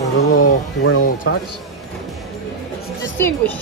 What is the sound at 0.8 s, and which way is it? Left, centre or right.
Speech, left.